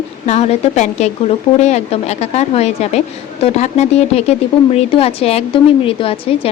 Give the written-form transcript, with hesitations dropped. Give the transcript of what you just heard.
না হলে তো প্যানকেকগুলো পুড়ে একদম একাকার হয়ে যাবে। তো ঢাকনা দিয়ে ঢেকে দিব, মৃদু আছে, একদমই মৃদু আছে।